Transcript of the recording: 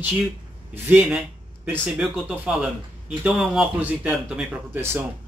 Ver, né? Perceber o que eu tô falando. Então é um óculos interno também para proteção.